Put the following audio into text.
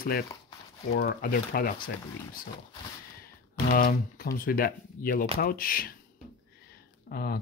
Or other products, I believe. So comes with that yellow pouch.